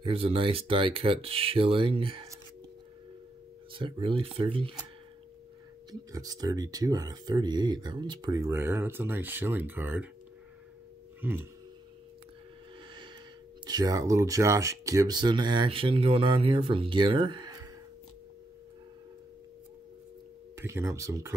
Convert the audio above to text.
There's a nice die cut shilling. Is that really 30? I think that's 32 out of 38. That one's pretty rare. That's a nice shilling card. Little Josh Gibson action going on here from Ginter. Picking up some